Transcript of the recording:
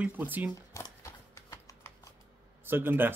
Puțin să gândească.